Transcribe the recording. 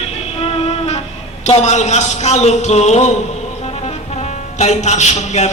তমাল গাছ কালো তো, তাই তার সঙ্গে।